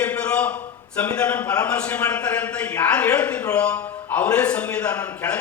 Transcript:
ಸಂವಿಧಾನ ಪರಾಮರ್ಶೆ ಮಾಡ್ತಾರೆ ಅಂತ ಯಾರು ಹೇಳ್ತಿದ್ರು ಅವರೇ ಸಂವಿಧಾನ ಕೆಳಗೆ.